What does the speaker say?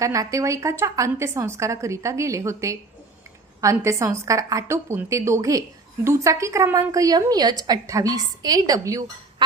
नातेवाईकाच्या अंत्यसंस्काराकरिता गेले होते. अंत्यसंस्कार आटोपून ते दोघे दुचाकी क्रमांक MH 28 AW.